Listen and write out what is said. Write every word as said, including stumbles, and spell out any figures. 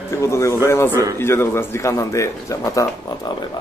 ということでございます。以上でございます。時間なんで、じゃあまた、また、バイバイ。